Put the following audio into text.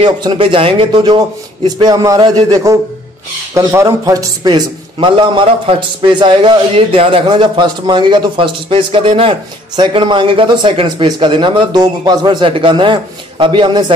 Option पे जाएंगे तो जो इस पे हमारा जो देखो confirm first space, मान लो हमारा फर्स्ट स्पेस आएगा, ये ध्यान रखना जब फर्स्ट मांगेगा तो फर्स्ट स्पेस का देना है, सेकंड मांगेगा तो सेकंड स्पेस का देना है, मतलब दो पासवर्ड सेट करना है। अभी हमने।